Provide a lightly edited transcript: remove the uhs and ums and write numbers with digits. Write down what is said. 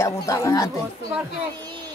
Abundaban antes. ¿Por qué?